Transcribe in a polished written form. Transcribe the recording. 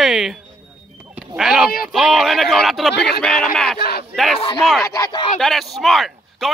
And they're going after the biggest man in the match. That is smart. That is smart.